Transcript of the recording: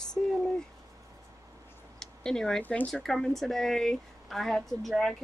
Silly. Anyway, thanks for coming today. I had to drag